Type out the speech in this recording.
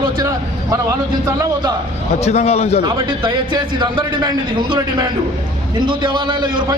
ఆలోచన మనం ఆలోచించాలా వద్దా? ఖచ్చితంగా ఆలోచించాలి. కాబట్టి దయచేసి ఇది అందరి డిమాండ్, ఇది హిందువుల డిమాండ్. హిందూ దేవాలయాల్లో ఎవరు పని